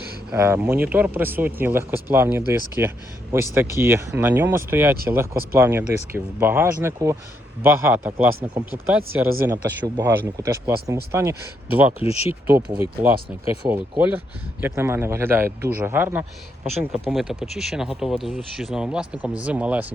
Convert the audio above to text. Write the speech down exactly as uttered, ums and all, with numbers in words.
Е, Монітор присутній, легкосплавні диски ось такі на ньому стоять, легкосплавні диски в багажнику. Багата класна комплектація, резина та що в багажнику теж в класному стані. Два ключі, топовий, класний, кайфовий колір. Як на мене, виглядає дуже гарно. Машинка помита, почищена, готова до зустрічі з новим власником з малесеньким.